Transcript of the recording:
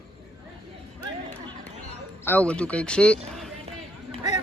આવું બધું કંઈક છે.